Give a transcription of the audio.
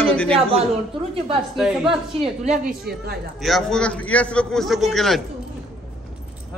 De treaba lor, tu nu te bagi cu ei, să bag cinetul, leagă-i cinetul, hai da. Ia să văd cum stă cu ochelari.